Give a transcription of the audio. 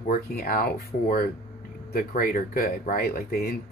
Working out for the greater good, right? Like they